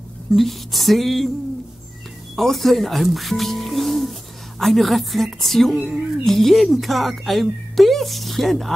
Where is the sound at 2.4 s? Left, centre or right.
Centre.